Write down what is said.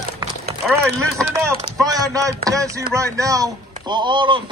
All right, listen up. Fire Knife dancing right now for all of